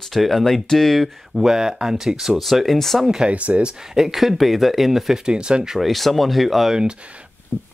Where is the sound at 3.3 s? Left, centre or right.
Right.